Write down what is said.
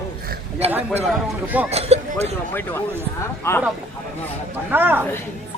ஐயா, நான் போய் வரேன். உனக்கு போ. போயிட்டு வா, போயிட்டு வா. போடா. மன்னா.